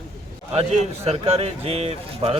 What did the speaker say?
આજે સરકારે જે ભારત